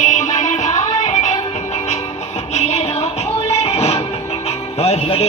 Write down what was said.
మన భారతం ఇలలో పూల రథం. బాయ్స్ గట్టి.